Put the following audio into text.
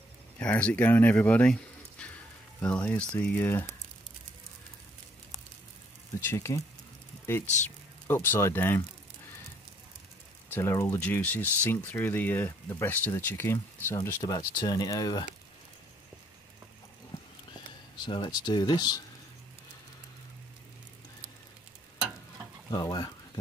How's it going, everybody? Well, here's the chicken. It's upside down till all the juices sink through the breast of the chicken. So I'm just about to turn it over. So let's do this. Oh wow,